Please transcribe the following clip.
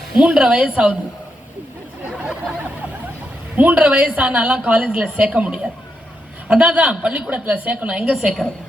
3.5 வயசு ஆகுது. 3.5 வயசானாலாம் காலேஜில் சேர்க்க முடியாது. அதான் பள்ளிக்கூடத்தில் சேர்க்கணும். எங்கே சேர்க்கறது?